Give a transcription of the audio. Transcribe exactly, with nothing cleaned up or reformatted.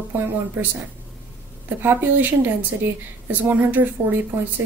point one percent. The population density is one hundred forty point six.